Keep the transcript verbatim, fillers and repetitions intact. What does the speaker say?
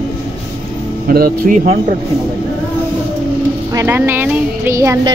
මට තව තුන්සියයක් කියනවා. වැඩක් නෑනේ තුන්සියයක්.